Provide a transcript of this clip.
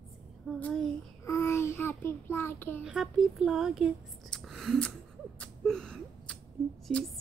Hi. Hi, happy Vlogust. Happy Vlogust. She's